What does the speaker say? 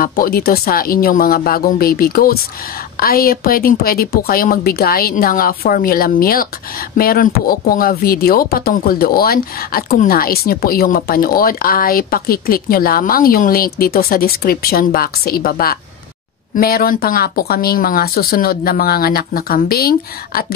Po dito sa inyong mga bagong baby goats ay pwedeng-pwede po kayong magbigay ng formula milk. Meron po akong video patungkol doon at kung nais nyo po iyong mapanood ay pakiclick nyo lamang yung link dito sa description box sa ibaba. Meron pa nga po kaming mga susunod na mga anak na kambing at